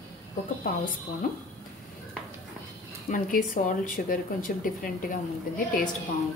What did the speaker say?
ఒక పావు స్పూను. మనకి సాల్ట్ షుగర్ కొంచెం డిఫరెంట్గా ఉంటుంది, టేస్ట్ బాగుంటుంది.